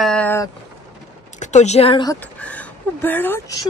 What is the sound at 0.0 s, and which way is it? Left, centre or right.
Vehicle, centre.